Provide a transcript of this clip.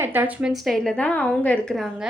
Attachment ஸ்டைலில் தான் அவங்க இருக்கிறாங்க.